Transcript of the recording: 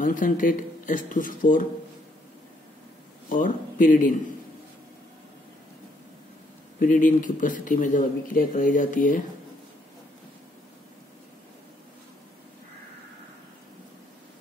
Concentrate H2SO4 और pyridine की उपस्थिति में जब अभिक्रिया कराई जाती है।